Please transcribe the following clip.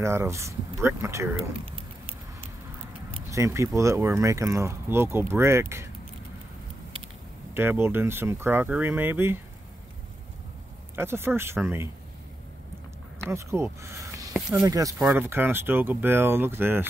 Out of brick material. Same people that were making the local brick dabbled in some crockery, maybe. That's a first for me. That's cool. I think that's part of a Conestoga bell. Look at this.